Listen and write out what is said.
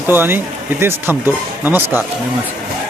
आणि इथेच थांबतो. नमस्कार. नमस्कार.